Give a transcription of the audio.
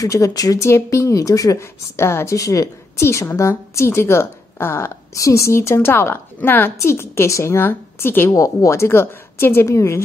是这个直接宾语，就是寄什么呢？寄这个讯息征兆了。那寄给谁呢？寄给我，我这个间接宾语人。